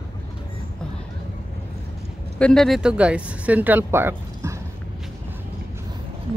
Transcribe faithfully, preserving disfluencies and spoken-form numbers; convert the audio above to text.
Ganda dito guys, Central Park.